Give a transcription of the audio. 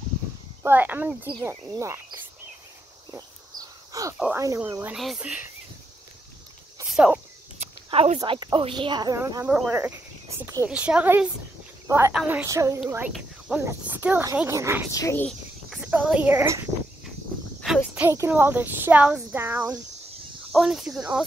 But I'm gonna do that next. Oh, I know where one is. So I was like, oh yeah, I remember where cicada shell is. But I want to show you like one that's still hanging on a tree. Because earlier I was taking all the shells down. Oh, and if you can also